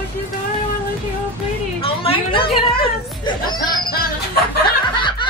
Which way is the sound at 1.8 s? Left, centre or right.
Left.